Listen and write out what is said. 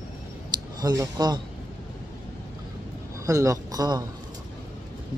Hala ka. Hala ka.